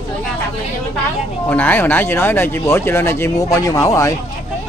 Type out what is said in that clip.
Hồi nãy chị nói đây, chị bữa chị lên đây chị mua bao nhiêu mẫu rồi?